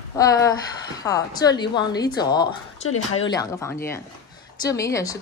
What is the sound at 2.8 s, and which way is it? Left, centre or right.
Speech, left.